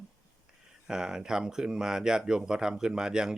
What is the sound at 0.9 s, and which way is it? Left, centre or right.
Speech, centre.